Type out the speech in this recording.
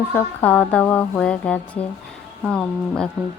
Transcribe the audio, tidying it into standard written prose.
সব খাওয়া দাওয়া হয়ে গেছে। এখন।